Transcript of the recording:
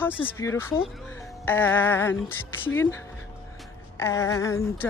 House is beautiful and clean, and